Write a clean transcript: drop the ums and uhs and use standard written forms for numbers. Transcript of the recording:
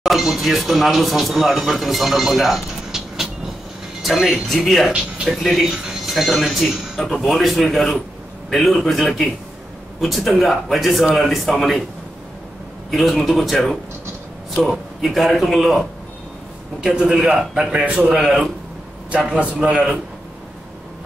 పూర్తి చేసుకుని 4వ సంవత్సరంలో అడుగుపెడుతున్న సందర్భంగా చెన్నై GBR fertility centre నుంచి డాక్టర్ భువనేశ్వరి గారు నెల్లూరు ప్రజలకి ఉచితంగా వైద్య సేవలు అందిస్తామని ఈరోజు ముందుకు వచ్చారు. సో ఈ కార్యక్రమంలో ముఖ్య అతిథులుగా డాక్టర్ యశోధర గారు, చాట్ల నరసింహరావు గారు,